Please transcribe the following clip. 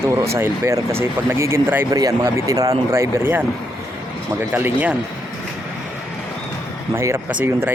Turo sa helper kasi pag nagiging driver yan, mga veteranong driver yan, magagaling yan. Mahirap kasi yung driver.